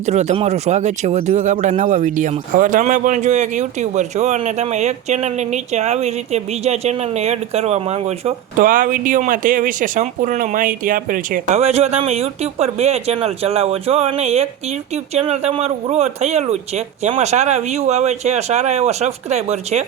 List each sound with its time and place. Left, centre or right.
0.0 s speech: right